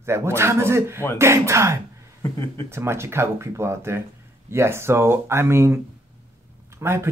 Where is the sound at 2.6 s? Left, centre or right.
Right.